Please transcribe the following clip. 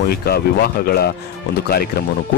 ಸಾಮೂಹಿಕ ವಿವಾಹಗಳ ಒಂದು ಕಾರ್ಯಕ್ರಮವನ್ನು ಕೂಡ.